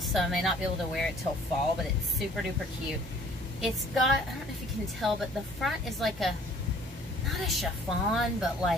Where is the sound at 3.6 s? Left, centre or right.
Centre.